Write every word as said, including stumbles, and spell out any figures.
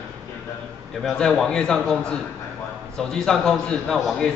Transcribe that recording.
有没有在网页上控制？手机上控制，那网页。